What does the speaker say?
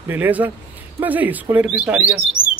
Beleza? Mas é isso, coleira gritaria.